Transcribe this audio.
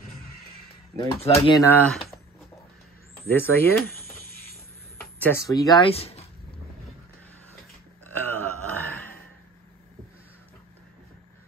Let me plug in this right here. Test for you guys.